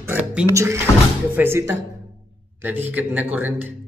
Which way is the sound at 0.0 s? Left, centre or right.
Centre.